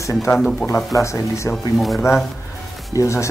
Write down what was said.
Entrando por la plaza del Liceo Primo Verdad, y